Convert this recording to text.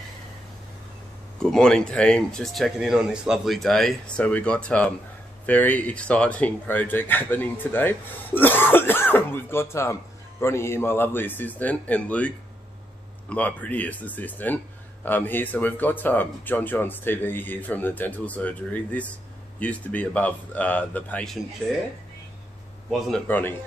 Good morning, team. Just checking in on this lovely day. So we've got very exciting project happening today. We've got Bronnie here, my lovely assistant, and Luke, my prettiest assistant, here. So we've got John John's TV here from the dental surgery. This used to be above the patient chair, wasn't it, Bronnie?